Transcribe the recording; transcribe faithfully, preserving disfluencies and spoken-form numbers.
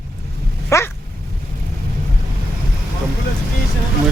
Ha?